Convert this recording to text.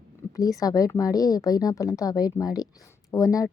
Please avoid ಮಾಡಿ, pineapple ಅಂತೂ avoid ಮಾಡಿ. 1 ಆರ್.